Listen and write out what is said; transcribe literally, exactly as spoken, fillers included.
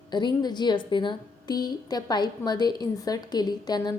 Ring जी असते ना, ती त्या पाईपमध्ये इन्सर्ट केली. त्यानंतर.